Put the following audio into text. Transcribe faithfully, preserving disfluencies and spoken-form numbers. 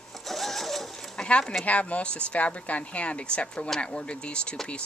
I happen to have most of this fabric on hand except for when I ordered these two pieces.